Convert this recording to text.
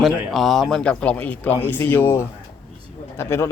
เหมือนอ๋อเหมือนกับกล่อง ECU แต่เป็นรถ